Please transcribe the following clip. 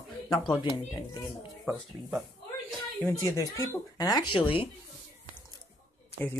Not plugged in to anything it's supposed to be, but you can see there's people. And actually, if you